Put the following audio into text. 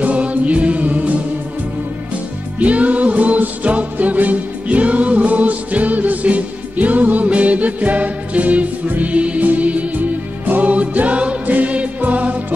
On you. You who stopped the wind, you who stilled the sea, you who made the captive free. Oh, doubt depart.